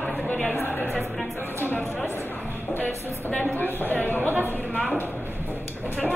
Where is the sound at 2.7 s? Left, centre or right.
Left.